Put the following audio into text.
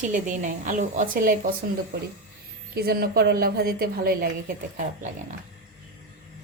ছিলে দিই নাই, আলু অছেলাই পছন্দ করি, কি জন্য করলা ভাজিতে ভালোই লাগে খেতে, খারাপ লাগে না।